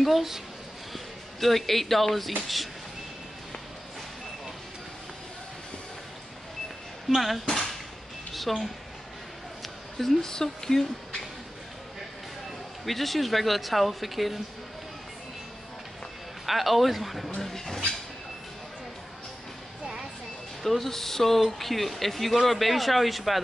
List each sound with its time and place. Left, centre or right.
0.0 s a child's voice: centre
0.9 s speech: centre
7.2 s speech: centre
8.5 s speech: centre
9.6 s a sound: centre
10.2 s speech: centre
12.8 s speech: centre
16.4 s speech: centre
20.6 s speech: centre